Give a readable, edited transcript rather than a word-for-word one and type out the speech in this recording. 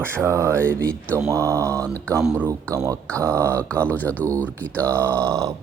ভাষায় বিদ্যমান কামরূপ কামাখ্যা কালো জাদুর কিতাব।